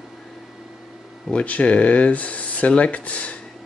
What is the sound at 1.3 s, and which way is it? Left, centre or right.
Speech, left.